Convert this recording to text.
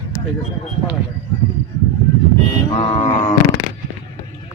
Ellos son los Paraguay.